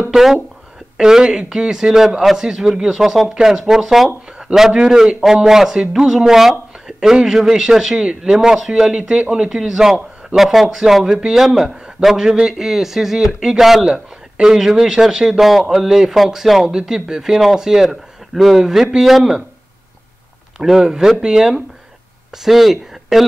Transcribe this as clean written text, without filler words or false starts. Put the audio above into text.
Taux et qui s'élève à 6,75%. La durée en mois, c'est 12 mois. Et je vais chercher les mensualités en utilisant la fonction VPM. Donc je vais saisir égal et je vais chercher dans les fonctions de type financière le VPM. Le VPM, c'est